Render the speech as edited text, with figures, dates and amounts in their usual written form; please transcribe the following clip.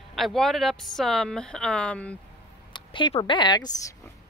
I wadded up some paper bags.